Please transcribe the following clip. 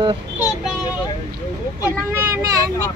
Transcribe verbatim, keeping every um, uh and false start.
ठीक है, चलो मैं मैं।